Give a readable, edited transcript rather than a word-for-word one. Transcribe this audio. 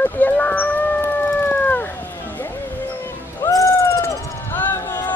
点啦！